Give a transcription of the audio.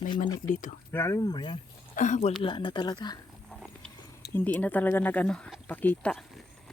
May manok dito. Kaya alam mo yan. Ah, wala na talaga. Hindi na talaga nag ano, pakita.